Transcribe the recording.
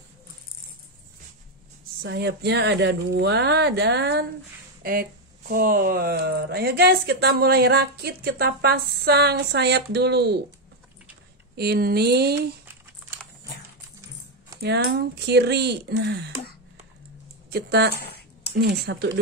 Sayapnya ada dua dan ekor. Ayo guys, kita mulai rakit, kita pasang sayap dulu. Ini yang kiri. Nah, kita nih satu.